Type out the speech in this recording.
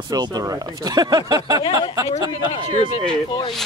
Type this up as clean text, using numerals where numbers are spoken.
Filled the raft. Yeah, I took a picture of it before.